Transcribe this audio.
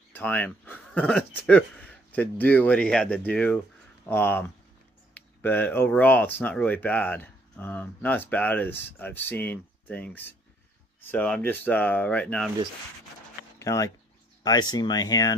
time to do what he had to do. But overall, it's not really bad. Not as bad as I've seen things. So I'm just, right now, I'm just kind of like icing my hand.